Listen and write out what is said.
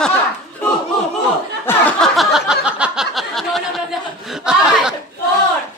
No. 5, 4.